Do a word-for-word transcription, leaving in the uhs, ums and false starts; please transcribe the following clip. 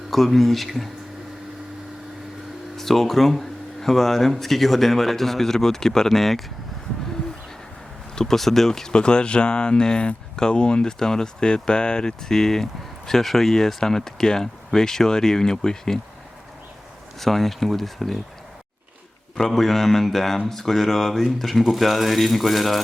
Клубничка. З цукром варим. Скільки годин варити? Собі зробив такий парник. Тут посадив якісь баклажани, кавун десь там росте, перці, все, що є, саме таке, вищого рівня почти. Соняшник буде садити. Пробуємо M and M's кольоровий, то що ми купляли різні кольори.